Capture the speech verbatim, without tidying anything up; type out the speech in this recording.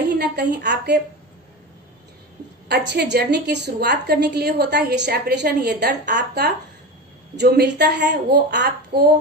कहीं ना कहीं आपके अच्छे जर्नी की शुरुआत करने के लिए होता है। ये सेपरेशन, ये दर्द आपका जो मिलता है वो आपको।